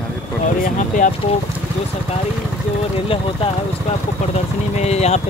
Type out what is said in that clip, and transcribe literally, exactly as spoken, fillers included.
और यहाँ पे आपको जो सरकारी जो रेलवे होता है उसको आपको प्रदर्शनी में यहाँ पे।